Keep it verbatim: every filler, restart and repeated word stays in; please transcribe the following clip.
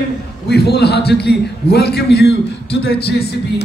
We wholeheartedly welcome you to the J C B.